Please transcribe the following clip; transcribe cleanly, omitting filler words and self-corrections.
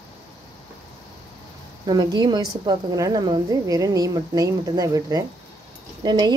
நம்ம கீ மைசூர் பாக்குங்கனால நம்ம வந்து வெறும் நெய் மட்டும்தான் விடுறேன். இந்த நெய்யை.